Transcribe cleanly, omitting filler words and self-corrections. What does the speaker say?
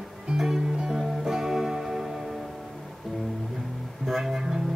(no speech)